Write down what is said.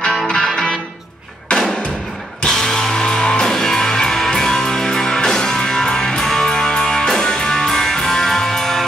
(no speech)